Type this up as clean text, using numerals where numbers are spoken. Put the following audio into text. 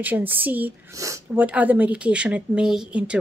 And see what other medication it may interact.